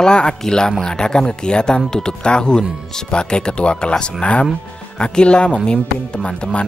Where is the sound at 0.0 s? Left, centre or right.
Centre.